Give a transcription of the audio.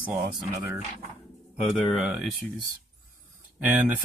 Loss and other issues. And the